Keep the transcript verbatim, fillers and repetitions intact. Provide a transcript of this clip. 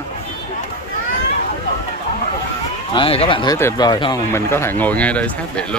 Đấy, các bạn thấy tuyệt vời không? Mình có thể ngồi ngay đây sát biển luôn.